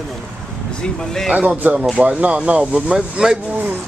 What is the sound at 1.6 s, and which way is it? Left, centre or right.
Speech, right.